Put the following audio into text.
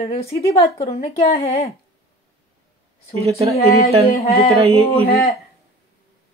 रहे हो? सीधी बात करो ना, क्या है? ये जो तेरा है, ये है, वो है।